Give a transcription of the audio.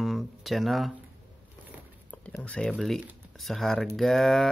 Channel yang saya beli seharga